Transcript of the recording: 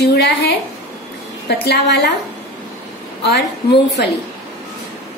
चिवड़ा है पतला वाला और मूंगफली।